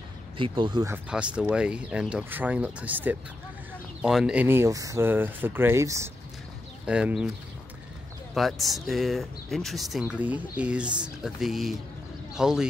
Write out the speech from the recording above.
People who have passed away, and I'm trying not to step on any of the graves. But interestingly is the holy.